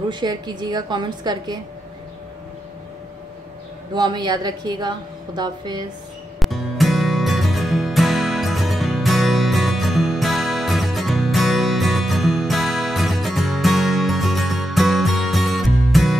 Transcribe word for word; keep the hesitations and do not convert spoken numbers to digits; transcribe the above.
ज़रूर शेयर कीजिएगा कमेंट्स करके। दुआ में याद रखिएगा। खुदा हाफिज़।